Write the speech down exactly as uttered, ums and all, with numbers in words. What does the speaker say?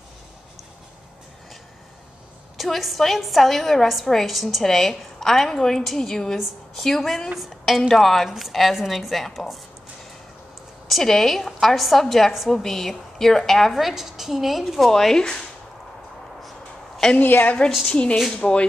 To explain cellular respiration today, I'm going to use humans and dogs as an example. Today, our subjects will be your average teenage boy and the average teenage boy's